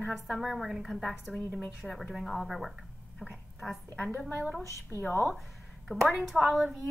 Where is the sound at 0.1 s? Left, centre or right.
Centre.